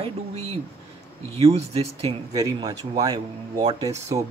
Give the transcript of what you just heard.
Do we use this thing very much? Why? What is so